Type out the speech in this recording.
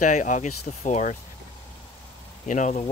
August the 4th. You know, the